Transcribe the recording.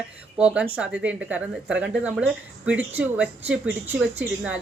പോകാൻ സാധ്യതയുണ്ട്. കാരണം എത്ര കണ്ട് നമ്മൾ പിടിച്ചു വെച്ചിരുന്നാൽ.